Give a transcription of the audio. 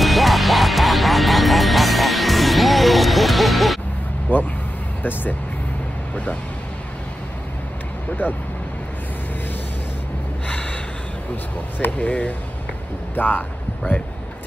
Well, that's it. We're done. We're done. I'm just gonna sit here and die, right?